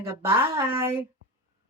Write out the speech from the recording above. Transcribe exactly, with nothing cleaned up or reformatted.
Bye.